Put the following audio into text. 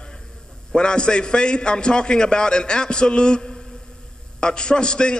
When I say faith, I'm talking about an absolute, a trusting.